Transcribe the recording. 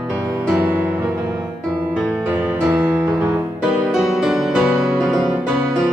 (no speech)